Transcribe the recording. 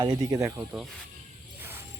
আর এদিকে দেখো তো।